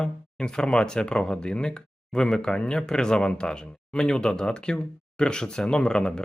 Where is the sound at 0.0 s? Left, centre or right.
Left.